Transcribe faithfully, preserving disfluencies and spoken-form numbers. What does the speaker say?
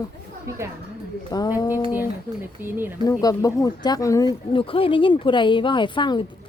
พิการนะ อ๋อ แต่ติดเตียงเพิ่งได้ปีนี้แหละ หนูก็บ่ฮู้จักหนูหนูเคยได้ยินผู้ใดเว้าให้ฟัง.